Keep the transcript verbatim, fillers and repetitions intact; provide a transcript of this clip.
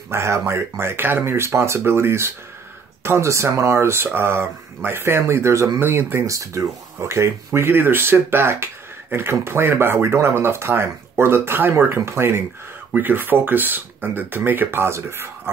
I have my, my academy responsibilities, tons of seminars, uh, my family. There's a million things to do, okay? We could either sit back and complain about how we don't have enough time, or the time we're complaining, we could focus and to make it positive.